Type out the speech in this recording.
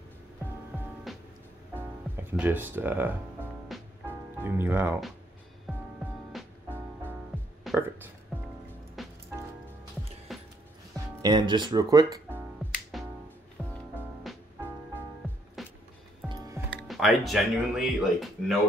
I can just zoom you out. Perfect. And just real quick, I genuinely, like, no